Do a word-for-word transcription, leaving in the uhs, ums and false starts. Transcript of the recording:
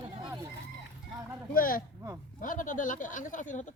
তুই মার বেটা দে লাকে আগে চাষির হতো।